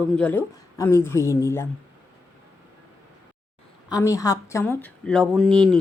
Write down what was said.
জলেও আমি ধুয়ে নিলাম। আমি হাফ চামচ লবণ নিয়ে নিলাম।